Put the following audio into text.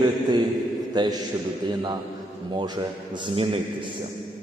Вірити в те, що людина може змінитися.